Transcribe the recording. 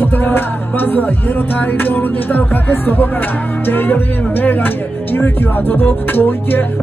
外側。まずは家の大量のネタを隠すとこから。デイドリーム女神へ、息吹は届く小池。